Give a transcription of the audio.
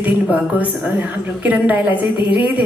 दिनुभएको हाम्रो किरण दाईलाई चाहिँ धेरै।